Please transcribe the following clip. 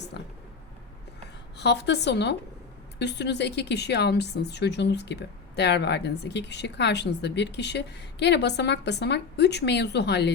Hafta sonu üstünüze iki kişiyi almışsınız, çocuğunuz gibi. Değer verdiğiniz iki kişi, karşınızda bir kişi. Gene basamak basamak 3 mevzu hallediyorsunuz.